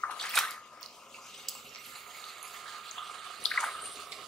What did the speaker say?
(no speech)